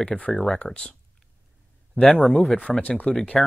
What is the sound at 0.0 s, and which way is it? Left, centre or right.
Speech, left.